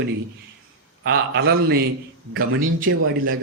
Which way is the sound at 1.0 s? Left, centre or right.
Right.